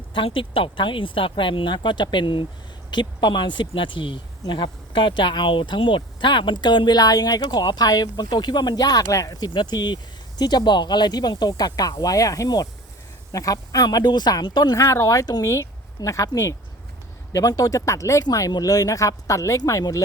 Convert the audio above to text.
ทั้ง TikTok ทั้ง Instagram นะก็จะเป็นคลิปประมาณ 10 นาทีนะครับ ก็จะเอาทั้งหมด ถ้ามันเกินเวลายังไงก็ขออภัยบางโตคิดว่ามันยากแหละ 10 นาทีที่จะบอกอะไรที่บางโตกะกะไว้อะให้หมด นะครับมาดู 3 ต้น 500 ตรงนี้นะครับนี่ เดี๋ยวบางโตจะตัดเลขใหม่หมดเลยนะครับ ตัดเลขใหม่หมดเลย